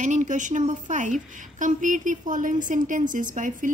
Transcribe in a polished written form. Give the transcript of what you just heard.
And in question number 5, complete the following sentences by filling